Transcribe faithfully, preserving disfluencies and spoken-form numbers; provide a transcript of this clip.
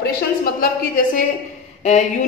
Operations मतलब कि जैसे।